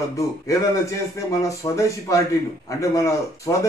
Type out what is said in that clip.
వద్దు. ఏదైనా చేస్తే మన స్వదేశీ పార్టీలు అంటే మన స్వదేశీ.